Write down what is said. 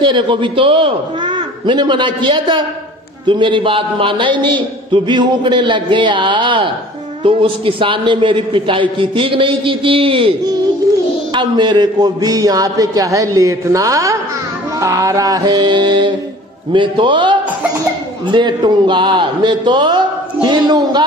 तेरे को भी तो मैंने मना किया था, तू मेरी बात माना ही नहीं, तू भी हुकने लग गया। तो उस किसान ने मेरी पिटाई की थी कि नहीं की थी? अब मेरे को भी यहाँ पे क्या है, लेटना आ रहा है। मैं तो लेटूंगा, मैं तो हिलूंगा।